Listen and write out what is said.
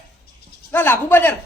ના, લાભુ બજાર.